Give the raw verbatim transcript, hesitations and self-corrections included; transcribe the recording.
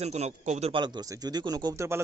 কোনো কবুতর পালক ধরছে। যদি কোনো কবুতর পালক।